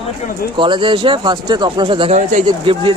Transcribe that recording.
কলেজে এসে ফার্স্টে তো আপনার সাথে দেখা হয়েছে, এই যে গিফট দিয়ে।